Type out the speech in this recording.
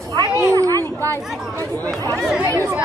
Ooh, guys.